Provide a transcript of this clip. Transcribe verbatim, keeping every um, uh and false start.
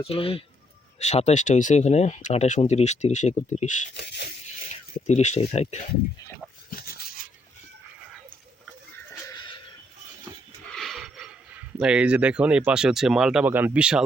সাতাইশটা হয়েছে এখানে, আঠাশ, উনত্রিশ, তিরিশ, একত্রিশ, তিরিশটাই থাক। এই যে দেখুন, এই পাশে হচ্ছে মালটা বাগান, বিশাল।